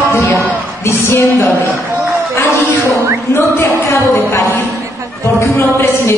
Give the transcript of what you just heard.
Patria, diciéndole: ay hijo, no te acabo de parir, porque un hombre sin